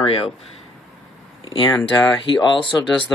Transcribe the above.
Mario. And he also does the